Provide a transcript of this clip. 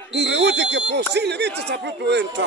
Un rebote que posiblemente está pronto de entrar.